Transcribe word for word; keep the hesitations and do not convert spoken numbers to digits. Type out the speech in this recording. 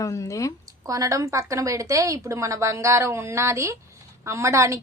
ఉంది. కొనడం పక్కన పెడితే ఇప్పుడు మన బంగారం ఉన్నది అమ్మడానికి.